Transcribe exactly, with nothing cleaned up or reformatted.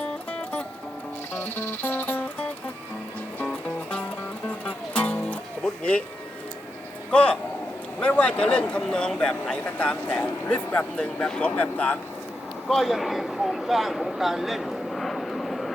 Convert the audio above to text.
สมมติงี้ ก็ ไม่ว่าจะเล่นทำนองแบบไหนก็ตามแต่ riff แบบหนึ่งแบบสองแบบสาม ก็ยังมีโครงสร้างของการเล่น